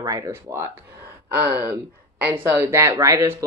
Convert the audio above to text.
Writer's block. And so that writer's block.